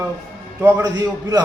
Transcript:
ચોકડીથી પેલા.